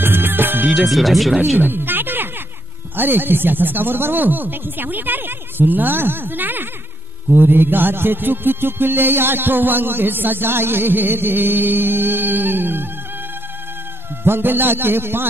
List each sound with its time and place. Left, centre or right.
0.0 s music: right
0.7 s speech: centre
1.6 s a sound: right
3.0 s music: right
14.2 s music: right